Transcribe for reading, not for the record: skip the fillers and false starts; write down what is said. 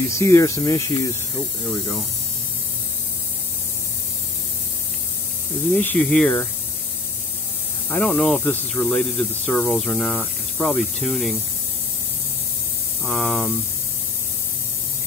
You see there's some issues. Oh, there we go. There's an issue here. I don't know if this is related to the servos or not. It's probably tuning.